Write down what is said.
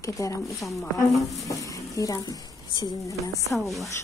Gedərəm uzanmağa. Deyirəm sizinlə mən sağollaşım.